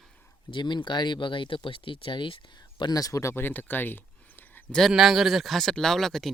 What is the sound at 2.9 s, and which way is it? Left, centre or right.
Speech, left.